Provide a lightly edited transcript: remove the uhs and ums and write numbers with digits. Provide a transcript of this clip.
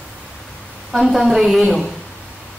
ಅಂತಂದ್ರೆ ಏನು?